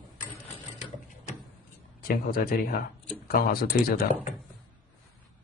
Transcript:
接口在这里哈，刚好是对着的。